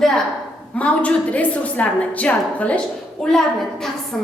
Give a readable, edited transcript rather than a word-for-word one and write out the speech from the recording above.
Mavjud resurslarni jalb qilish, ularni taqsim.